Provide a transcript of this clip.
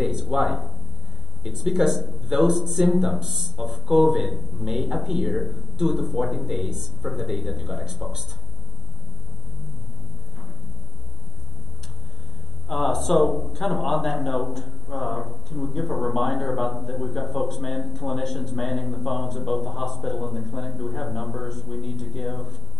Days. Why? It's because those symptoms of COVID may appear 2 to 14 days from the day that you got exposed. So kind of on that note, can we give a reminder about that we've got folks, clinicians manning the phones at both the hospital and the clinic? Do we have numbers we need to give?